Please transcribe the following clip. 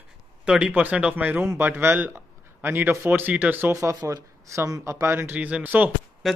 30% of my room, but well, I need a 4-seater sofa for some apparent reason. So let's